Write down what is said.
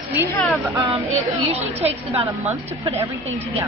We have, it usually takes about a month to put everything together.